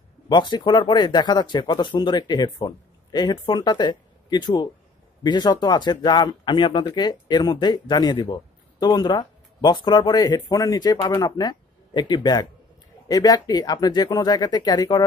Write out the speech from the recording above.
বক্সটি খোলার পরে দেখা যাচ্ছে কত সুন্দর একটি হেডফোন। এই হেডফোনটাতে কিছু বিশেষত্ব আছে যা আমি আপনাদেরকে এর মধ্যেই জানিয়ে দিব। তো বন্ধুরা, বক্স খোলার পরে হেডফোনের নিচেই পাবেন আপনি একটি ব্যাগ। এই ব্যাগটি আপনি যে কোনো জায়গাতে ক্যারি করার।